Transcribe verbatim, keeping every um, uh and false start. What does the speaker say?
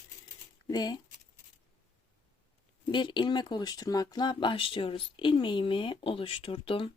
Ve bir ilmek oluşturmakla başlıyoruz. İlmeğimi oluşturdum.